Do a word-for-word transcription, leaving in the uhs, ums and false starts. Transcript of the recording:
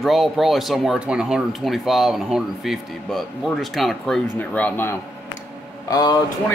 Draw probably somewhere between a hundred twenty-five and a hundred fifty, but we're just kind of cruising it right now. Uh, twenty.